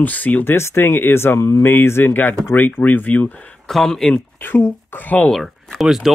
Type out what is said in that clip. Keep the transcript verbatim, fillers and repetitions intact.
Seal. This thing is amazing. Got great review. Come in two color. Always don't.